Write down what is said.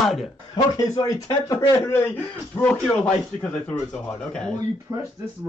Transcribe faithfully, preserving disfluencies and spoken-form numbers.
Okay, so I temporarily broke your life because I threw it so hard. Okay. Well, you pressed this.